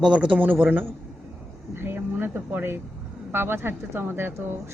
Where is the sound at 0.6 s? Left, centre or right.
Right.